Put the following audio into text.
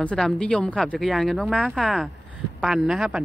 อัมสเตอร์ดัมนิยมขับจักรยานกันมากๆค่ะ ปั่นนะคะปั่น